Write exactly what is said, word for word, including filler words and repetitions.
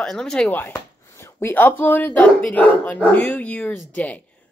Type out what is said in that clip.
And let me tell you why. We uploaded that video on New Year's Day.